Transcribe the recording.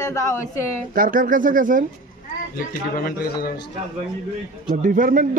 যাওয়া হয়েছে। কার কার কাছে গেছেন? ইলেকট্রিক ডিপার্টমেন্টের কাছে যাওয়া হয়েছে। ডিপার্টমেন্ট।